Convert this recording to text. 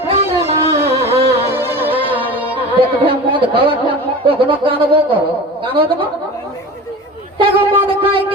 কাঁদে না। দেখবে মদ খাওয়া কখনো কাঁদবো করো, কাঁদবো। এগো মদ খাই।